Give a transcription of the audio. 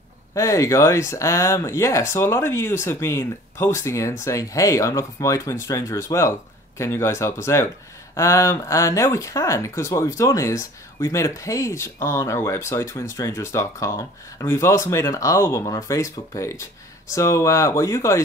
Hey guys, yeah, so a lot of you have been posting in saying, hey, I'm looking for my twin stranger as well. Can you guys help us out? And now we can, because what we've done is we've made a page on our website, twinstrangers.com, and we've also made an album on our Facebook page. So what you guys